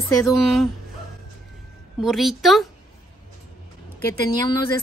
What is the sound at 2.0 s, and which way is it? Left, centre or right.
Speech, centre.